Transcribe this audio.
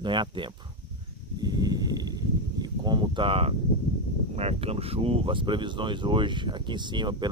Ganhar tempo. E como tá marcando chuva, as previsões hoje aqui em cima.